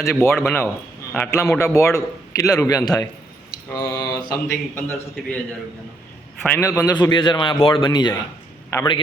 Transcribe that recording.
જે બોર્ડ બનાવો, આટલા મોટા બોર્ડ કેટલા રૂપિયાના થાય? સમથિંગ 1500થી 2000 રૂપિયાનો. ફાઇનલ 1500 2000માં આ બોર્ડ બની જાય. આપણે.